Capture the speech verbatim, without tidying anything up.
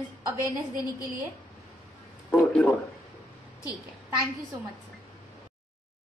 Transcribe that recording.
Awareness देने के लिए। Okay. ठीक है, thank you so much sir.